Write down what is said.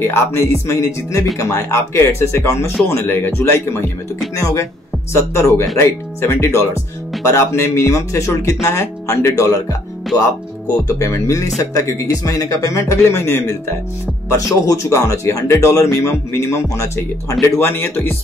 आपने इस महीने जितने भी कमाए आपके एडसेंस अकाउंट में शो होने लगेगा जुलाई के महीने में। तो कितने हो गए, 70 हो गए, राइट, $70। पर आपने मिनिमम थ्रेशोल्ड कितना है, $100 का, तो आपको तो पेमेंट मिल नहीं सकता क्योंकि इस महीने का पेमेंट अगले महीने में मिलता है, पर शो हो चुका होना चाहिए, $100 मिनिमम होना चाहिए। तो 100 हुआ नहीं है तो इस